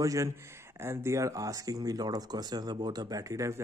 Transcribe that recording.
Version, and they are asking me a lot of questions about the battery life.